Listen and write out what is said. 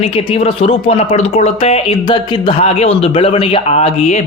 ತನಿಖೆ ತೀವ್ರ ಸ್ವರೂಪವನ್ನು ಪಡೆದುಕೊಳ್ಳುತ್ತೆ. ಇದ್ದಕ್ಕಿದ್ದ ಹಾಗೆ ಒಂದು ಬೆಳವಣಿಗೆ ಆಗಿಯೇ.